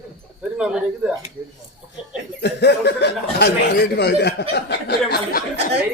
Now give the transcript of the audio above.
பெரியம்மா மாதிரி இருக்குது. அது.